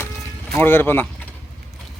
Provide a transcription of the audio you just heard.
അങ്ങോട്ട് കയറി പോന്നാ.